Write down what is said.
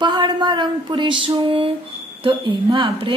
પહાડમાં રંગ પૂરીશું? તો એમાં આપણે